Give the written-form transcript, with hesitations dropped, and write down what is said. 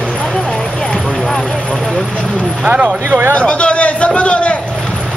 Ma dov'è? Chi è? Ah, questo. Ah no, dico, Salvatore, Salvatore!